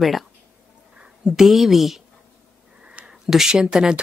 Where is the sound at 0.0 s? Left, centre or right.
Centre.